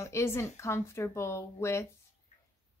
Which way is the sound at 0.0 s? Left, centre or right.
Left.